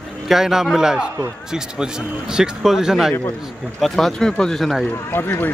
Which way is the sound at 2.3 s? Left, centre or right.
Centre.